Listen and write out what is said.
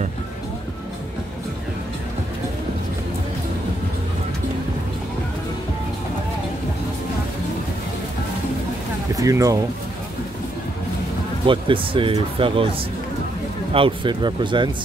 If you know what this fellow's outfit represents.